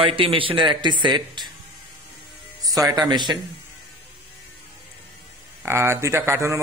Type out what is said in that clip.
6টি মেশিনের একটি সেট, 6টা মেশিন, আর দুইটা কার্টুনের।